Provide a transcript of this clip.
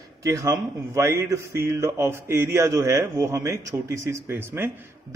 कि हम wide field of area जो है वो हम एक छोटी सी स्पेस में।